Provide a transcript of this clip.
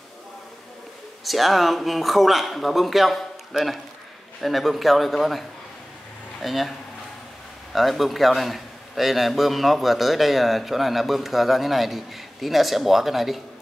Sẽ khâu lại và bơm keo. Đây này. Đây này, bơm keo đây các bác này. Đây nhá. Đấy, bơm keo đây này. Đây này, bơm nó vừa tới đây là chỗ này là bơm thừa ra như này thì tí nữa sẽ bỏ cái này đi.